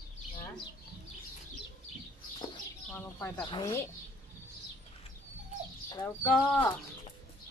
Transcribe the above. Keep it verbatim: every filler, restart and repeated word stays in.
นะ วางลงไปแบบนี้ แล้วก็